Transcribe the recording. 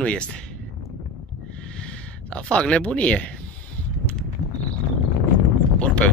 Nu este. Dar fac nebunie. Ori pe